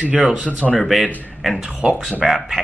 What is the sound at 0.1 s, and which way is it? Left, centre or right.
Speech, centre.